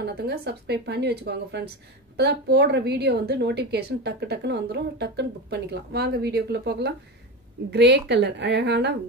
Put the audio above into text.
பண்ணாதவங்க சப்ஸ்கிரைப் பண்ணி வச்சுக்கோங்க ஃப்ரெண்ட்ஸ். அப்போ தான் போடுற வீடியோ வந்து நோட்டிஃபிகேஷன் டக்கு டக்குன்னு வந்துடும், டக்குன்னு புக் பண்ணிக்கலாம். வாங்க வீடியோக்குள்ளே போகலாம். கிரே கலர், அழகான.